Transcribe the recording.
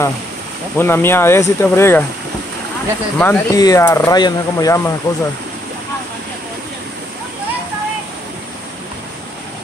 Una mía de esa y te friega. Manti a raya, no sé cómo llaman esas cosas.